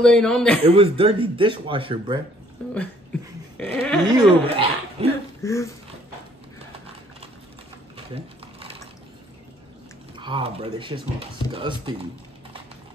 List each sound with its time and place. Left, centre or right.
0.0 s speech: centre
0.7 s speech: right
3.5 s dog: centre
4.1 s speech: centre
5.4 s speech: centre
8.1 s a sound: right
10.1 s speech: centre